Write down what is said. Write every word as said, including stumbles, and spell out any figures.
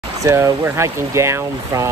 So we're hiking down from